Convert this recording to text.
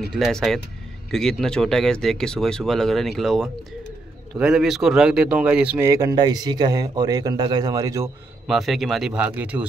निकला है शायद, क्योंकि इतना छोटा है गाइस, देख के सुबह ही सुबह लग रहा है निकला हुआ। तो गाइस अभी इसको रख देता हूँ गाइस। इसमें एक अंडा इसी का है और एक अंडा गाइस हमारी जो माफिया की मादी भाग गई थी।